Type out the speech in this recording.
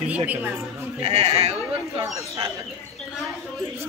ఊరుకోండి సార్.